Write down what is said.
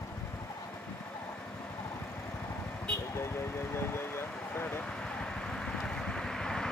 Ya, ya, ya, ya, ya, ya. Espérate.